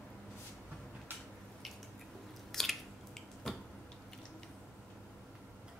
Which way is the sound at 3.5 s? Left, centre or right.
Centre.